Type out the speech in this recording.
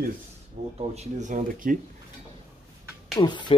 Vou estar utilizando aqui um